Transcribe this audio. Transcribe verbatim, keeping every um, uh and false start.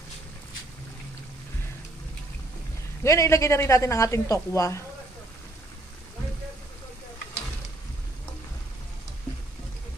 Ngayon, ilagay na rin natin ang ating tokwa.